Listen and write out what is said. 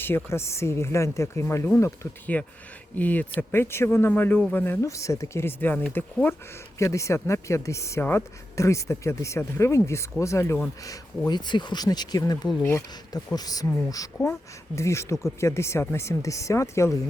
Ще красиві. Гляньте, який малюнок тут є. І це печиво намальоване. Ну, все таки різдвяний декор. 50 на 50, 350 гривень, віскоза льон. Ой, цих рушничків не було. Також в смужку. Дві штуки 50 на 70, ялинка.